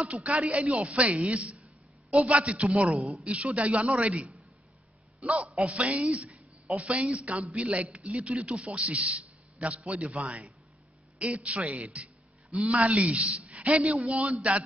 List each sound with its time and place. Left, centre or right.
0.0 s a man's voice: right